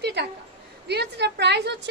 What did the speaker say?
টাকা। ভিউয়ার্স, এটার প্রাইস হচ্ছে।